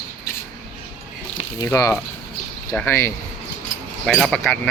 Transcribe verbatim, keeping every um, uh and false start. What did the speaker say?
ทีนี้ก็ จะให้ ใบรับประกันนะ